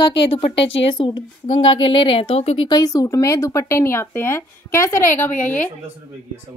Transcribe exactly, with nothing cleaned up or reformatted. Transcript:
के दुपट्टे चाहिए सूट गंगा के ले रहे हैं तो, क्योंकि कई सूट में दुपट्टे नहीं आते हैं। कैसे रहेगा भैया ये? दस रुपए की है।